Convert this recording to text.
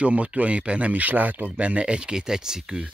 Tulajdonképpen nem is látok benne, egy-két egyszikű.